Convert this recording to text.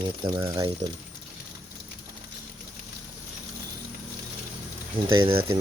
Init na mga ka-idol. Hintayin natin.